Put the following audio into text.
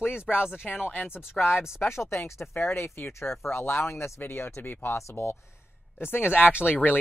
Please browse the channel and subscribe. Special thanks to Faraday Future for allowing this video to be possible. This thing is actually really